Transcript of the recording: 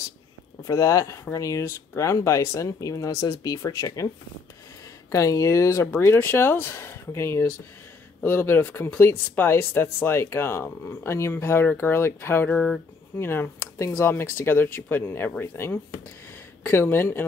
For that, we're going to use ground bison, even though it says beef or chicken. Going to use our burrito shells. We're going to use a little bit of complete spice. That's like onion powder, garlic powder, you know, things all mixed together that you put in everything. Cumin and